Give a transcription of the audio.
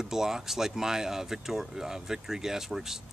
Blocks like my Victory Gasworx